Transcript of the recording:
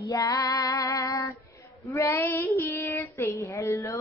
Yeah. Right here, say hello.